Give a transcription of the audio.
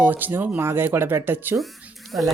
మాగాయ కూడా పెట్టచ్చు.